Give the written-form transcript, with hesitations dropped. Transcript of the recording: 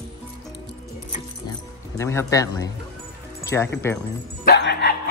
Yeah. And then we have Bentley. Jack and Bentley.